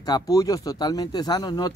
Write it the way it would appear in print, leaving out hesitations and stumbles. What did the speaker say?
Capullos totalmente sanos, no.